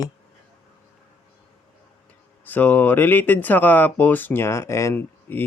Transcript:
So, related sa ka-post niya and